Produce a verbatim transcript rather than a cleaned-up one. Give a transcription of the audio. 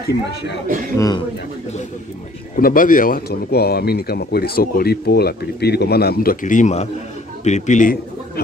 Kukimu maisha yao. Mm. Ya, kikubwa ni kukimu maisha yao. Kuna baadhi ya watu wamekuwa hawaamini kama kweli soko lipo la pilipili, kwa maana mtu akilima pilipili.